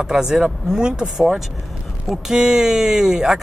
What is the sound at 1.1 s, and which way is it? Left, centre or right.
Speech, centre.